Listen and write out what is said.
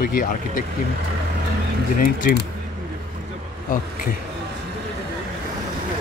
ꯑꯩꯈꯣꯏꯒꯤ architect team, engineering team. Okay.